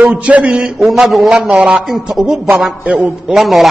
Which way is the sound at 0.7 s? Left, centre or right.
Centre.